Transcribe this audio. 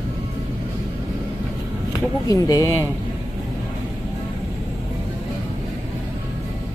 소고기인데.